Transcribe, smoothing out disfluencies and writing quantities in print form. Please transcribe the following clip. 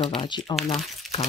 Prowadzi ona.